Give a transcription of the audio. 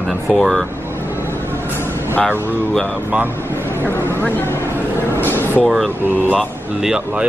And then 4 Aruamon. 4 Liopleurodon.